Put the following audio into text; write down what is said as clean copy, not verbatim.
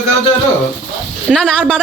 না না, আর।